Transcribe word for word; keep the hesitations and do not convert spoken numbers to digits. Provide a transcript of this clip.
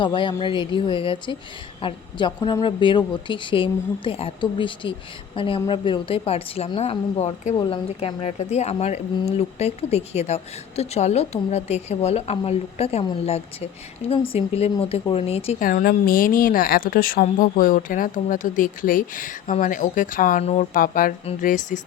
সবাই আমরা রেডি হয়ে গেছি। আর যখন আমরা বেরোবো ঠিক সেই মুহূর্তে এত বৃষ্টি, মানে আমরা বেরোতেই পারছিলাম না। আমার বরকে বললাম যে ক্যামেরাটা দিয়ে আমার লুকটা একটু দেখিয়ে দাও। তো চলো তোমরা দেখে বলো আমার লুকটা কেমন লাগছে। একদম সিম্পলের মধ্যে করে নিয়েছি, কেননা মেয়ে নিয়ে না এতটা সম্ভব হয়ে ওঠে না। তোমরা তো দেখলেই, মানে ওকে খাওয়ানো, ওর পাপার ড্রেস।